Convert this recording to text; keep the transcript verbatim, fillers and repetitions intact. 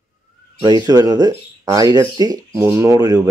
Price വരുന്നത് ആയിരത്തി മുന്നൂറ് രൂപ.